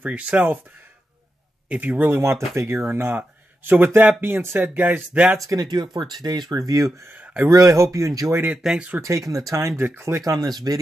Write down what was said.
For yourself if you really want the figure or not. So with that being said, guys, that's going to do it for today's review. I really hope you enjoyed it. Thanks for taking the time to click on this video.